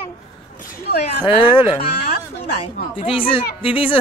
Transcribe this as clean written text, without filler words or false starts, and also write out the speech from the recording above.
对啊，黑人。拔出来哈。弟弟是。